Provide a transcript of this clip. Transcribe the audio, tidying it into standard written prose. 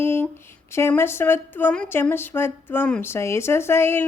క్షమస్వత్వం చమస్వత్వం Seshasaila.